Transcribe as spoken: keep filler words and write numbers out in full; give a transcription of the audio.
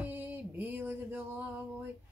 Билась головой.